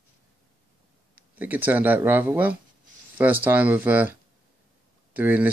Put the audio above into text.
I think it turned out rather well. First time of doing this.